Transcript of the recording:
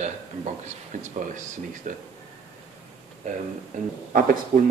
And bronchus principalis sinister. And Apex.